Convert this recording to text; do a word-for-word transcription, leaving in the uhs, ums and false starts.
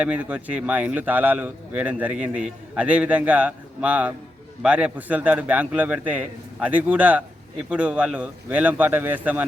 మీదకి వచ్చి మా ఇండ్లు తాళాలు వేయడం జరిగింది. అదేవిధంగా మా భార్య పుస్తలతాడు బ్యాంకులో పెడితే అది కూడా ఇప్పుడు వాళ్ళు వేలంపాట వేస్తామని.